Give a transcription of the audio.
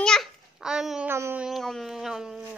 Nha.